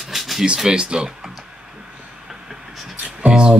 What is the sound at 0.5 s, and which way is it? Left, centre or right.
Speech, centre.